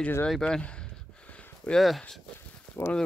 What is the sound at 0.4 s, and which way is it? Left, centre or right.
Speech, centre.